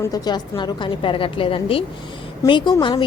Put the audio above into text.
చేస్తున్నారు కానీ పెరగట్లేదండి. మీకు మన.